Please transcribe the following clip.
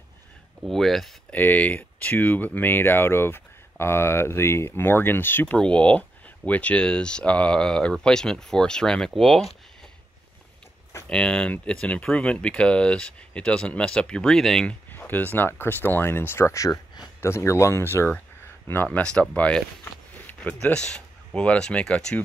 with a tube made out of the Morgan Superwool, which is a replacement for ceramic wool. And it's an improvement because it doesn't mess up your breathing because it's not crystalline in structure. Your lungs are not messed up by it. But this will let us make a tube.